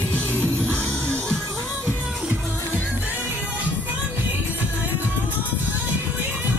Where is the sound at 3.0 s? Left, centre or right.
Right.